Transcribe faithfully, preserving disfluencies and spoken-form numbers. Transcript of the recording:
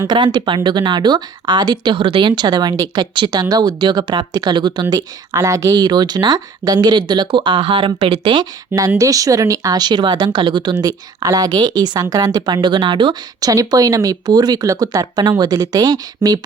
సంక్రాంతి పండుగ నాడు ఆదిత్య హృదయం చదవండి, ఖచ్చితంగా ఉద్యోగ ప్రాప్తి కలుగుతుంది. అలాగే ఈ రోజున గంగిరెద్దులకు ఆహారం పెడితే నందీశ్వరుని ఆశీర్వాదం కలుగుతుంది. అలాగే ఈ సంక్రాంతి పండుగ నాడు చనిపోయిన మీ పూర్వీకులకు తర్పణం వదిలితే మీ